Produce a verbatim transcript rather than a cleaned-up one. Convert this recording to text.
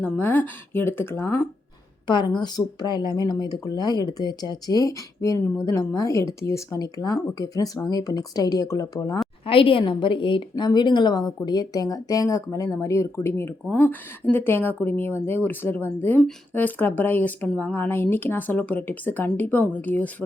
நம்ம எடுத்துக்கலாம். பாருங்கள், சூப்பராக எல்லாமே நம்ம இதுக்குள்ளே எடுத்து வச்சாச்சு. வேணும் போது நம்ம எடுத்து யூஸ் பண்ணிக்கலாம். ஓகே ஃப்ரெண்ட்ஸ், வாங்க இப்போ நெக்ஸ்ட் ஐடியாக்குள்ளே போகலாம். Idea number eight, நம்ம வீடுங்களில் வாங்கக்கூடிய தேங்காய். தேங்காய்க்கு மேலே இந்த மாதிரி ஒரு குடுமி இருக்கும். இந்த தேங்காய் குடுமியை வந்து ஒரு சிலர் வந்து ஸ்க்ரப்பராக யூஸ் பண்ணுவாங்க. ஆனால் இன்றைக்கி நான் சொல்ல போகிற டிப்ஸு கண்டிப்பாக உங்களுக்கு யூஸ்ஃபுல்.